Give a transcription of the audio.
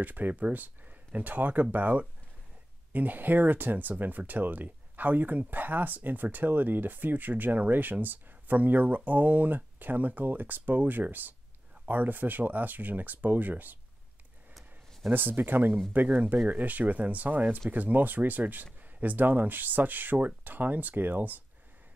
Papers and talk about inheritance of infertility, how you can pass infertility to future generations from your own chemical exposures, artificial estrogen exposures. And this is becoming a bigger and bigger issue within science because most research is done on such short time scales.